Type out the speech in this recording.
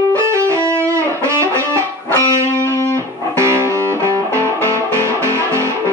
(no speech)